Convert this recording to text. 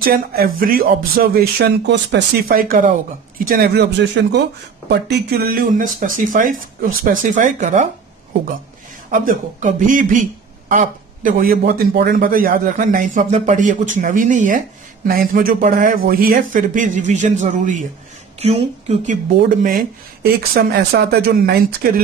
And every observation को specify करा होगा, each and every observation को पर्टिकुलरली उनने स्पेसिफाई करा होगा। अब देखो, कभी भी आप देखो, ये बहुत इंपॉर्टेंट बात है, याद रखना, नाइन्थ में आपने पढ़ी है, कुछ नवी नहीं है, नाइन्थ में जो पढ़ा है वही है, फिर भी रिवीजन जरूरी है। क्यों? क्योंकि बोर्ड में एक सम ऐसा आता है जो नाइन्थ के।